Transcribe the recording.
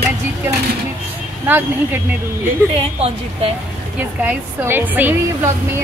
मैं जीत कर अपनी नाक नहीं कटने दूंगी। देखते हैं कौन जीतता है। Yes guys, सो बने रहिए व्लॉग में।